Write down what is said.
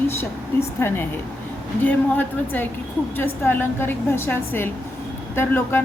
शक्तिस्थाने आहेत. म्हणजे हे महत्त्वाचं आहे की खूप जास्त अलंकारिक भाषा असेल तर लोकांना.